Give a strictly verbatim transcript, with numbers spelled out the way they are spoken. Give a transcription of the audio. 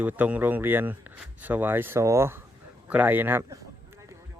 อยู่ตรงโรงเรียนสวายสอ ไกลนะครับ